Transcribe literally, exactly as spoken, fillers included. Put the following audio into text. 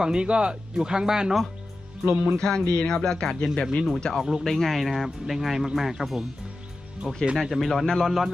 ฝั่งนี้ก็อยู่ข้างบ้านเนาะ ลมค่อนข้างดีนะครับ และอากาศเย็นแบบนี้หนูจะออกลูกได้ง่ายนะครับ ได้ง่ายมากๆครับผม โอเค น่าจะไม่ร้อนน่าร้อนร้อน